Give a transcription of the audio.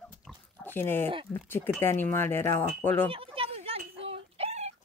Câte animale erau acolo.